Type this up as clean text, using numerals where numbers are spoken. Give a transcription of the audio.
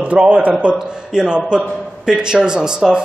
Draw it and put pictures and stuff.